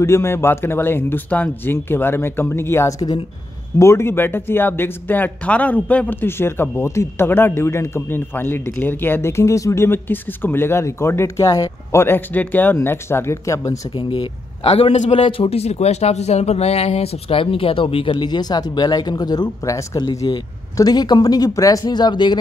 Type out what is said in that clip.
Video में बात करने वाले हैं हिंदुस्तान जिंक के बारे में। कंपनी की आज के दिन बोर्ड की बैठक थी, आप देख सकते हैं 18 रुपए प्रति शेयर का बहुत ही तगड़ा डिविडेंड कंपनी ने फाइनली डिक्लेयर किया है। देखेंगे इस वीडियो में किस किस को मिलेगा, रिकॉर्ड डेट क्या है और एक्स डेट क्या है और नेक्स्ट टारगेट क्या बन सकेंगे। आगे बढ़ने से पहले छोटी सी रिक्वेस्ट, आपसे चैनल पर नए आए हैं, सब्सक्राइब नहीं किया तो भी कर लीजिए, साथ ही बेल आइकन को जरूर प्रेस कर लीजिए। तो देखिए कंपनी की प्रेस रिलीज आप देख रहे हैं।